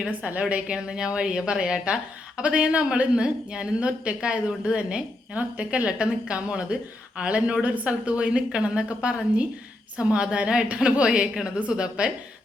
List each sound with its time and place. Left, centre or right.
0.1 s a woman's voice: right